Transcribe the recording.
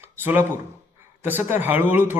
सोलापूर तसं तर हळूहळू.